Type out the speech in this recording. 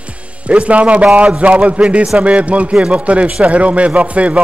इस्लामाबाद, रावलपिंडी समेत मुल्क के मुख्तलिफ शहरों में वक्फे।